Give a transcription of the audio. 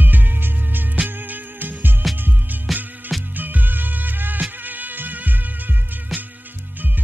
(no speech)